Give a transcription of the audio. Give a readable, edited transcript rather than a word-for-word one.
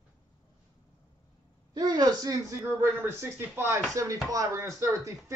Here we go, CNC Group break number 6575. We're going to start with the